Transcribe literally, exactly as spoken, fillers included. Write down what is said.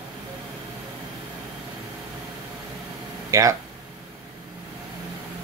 Yeah.